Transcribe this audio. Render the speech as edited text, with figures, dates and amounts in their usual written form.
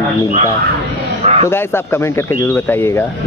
मिलता है। तो गाइस आप कमेंट करके ज़रूर बताइएगा।